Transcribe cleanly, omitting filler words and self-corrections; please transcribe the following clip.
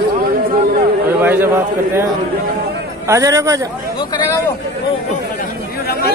अभी भाई से बात करते हैं। आजा रे आजा। वो करेगा वो।